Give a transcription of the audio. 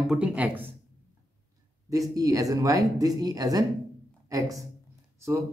Putting x, this e as in y, this e as in x. So